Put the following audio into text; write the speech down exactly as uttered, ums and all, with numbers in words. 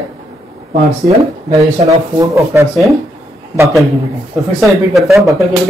Partial digestion of food occurs in buccal cavity. तो फिर से रिपीट करता हूँ, बकल कैविटी।